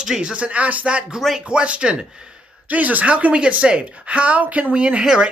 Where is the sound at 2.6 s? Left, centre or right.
Right.